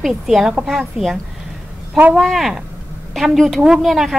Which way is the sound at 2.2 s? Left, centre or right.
Centre.